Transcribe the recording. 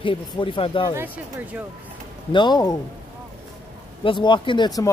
Paper, $45. No, that's just for jokes. No. Let's walk in there tomorrow.